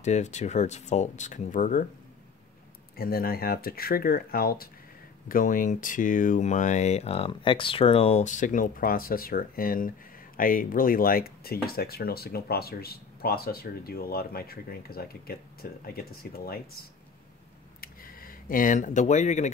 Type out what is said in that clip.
To hertz volts converter. And then I have the trigger out going to my external signal processor in. I really like to use the external signal processor to do a lot of my triggering because I get to see the lights. And the way you're going to